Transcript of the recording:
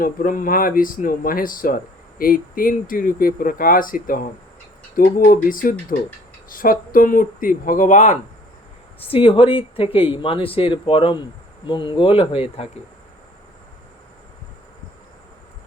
ব্রহ্মা, বিষ্ণু, মহেশ্বর এই তিনটি রূপে প্রকাশিত হন। তবুও বিশুদ্ধ সত্যমূর্তি ভগবান শ্রীহরির থেকেই মানুষের পরম মঙ্গল হয়ে থাকে।